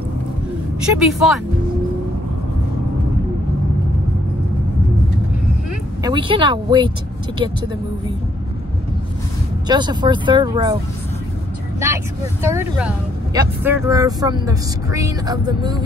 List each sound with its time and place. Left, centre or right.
0.8 s speech: centre
6.0 s speech: centre
9.7 s speech: centre
11.8 s speech: centre